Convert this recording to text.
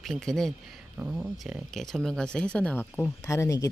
핑크는 이렇게 전면 관수 해서 나왔고 다른 애기.